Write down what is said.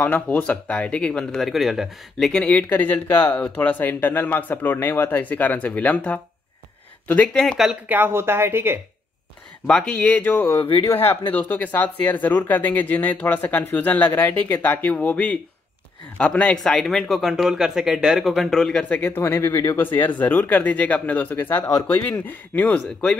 हो सकता है, ठीक है, 15 तारीख को रिजल्ट है। लेकिन 8 का रिजल्ट का थोड़ा सा internal marks upload नहीं हुआ था, इसी कारण से विलंब था। तो देखते हैं कल क्या होता है, ठीक है। बाकी ये जो वीडियो है अपने दोस्तों के साथ शेयर ज़रूर कर देंगे जिन्हें थोड़ा सा कंफ्यूजन लग रहा है, ठीक है, ताकि वो भी अपना एक्साइटमेंट को कंट्रोल कर सके, डर को कंट्रोल कर सके, तो उन्हें भी वीडियो को शेयर ज़रूर कर दीजिएगा अपने दोस्तों के साथ। और कोई भी न्यूज़, कोई भी